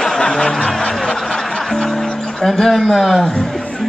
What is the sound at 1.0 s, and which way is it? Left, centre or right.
Music, centre.